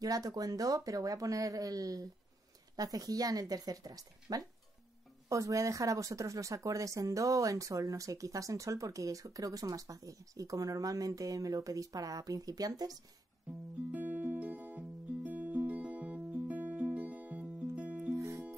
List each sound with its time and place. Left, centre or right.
0.0 s speech: right
5.3 s speech: right
13.9 s music: right
18.1 s music: right